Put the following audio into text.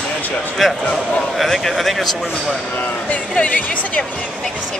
Yeah, I think it's the way we went. You said you think this team.